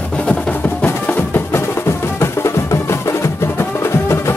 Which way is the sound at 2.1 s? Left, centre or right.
Left.